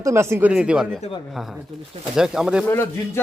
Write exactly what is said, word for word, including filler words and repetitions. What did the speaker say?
Matching করে নিতে পারবে। নিতে পারবে। হ্যাঁ হ্যাঁ চল্লিশ টাকা। যাই হোক, আমাদের হলো জিঞ্জার।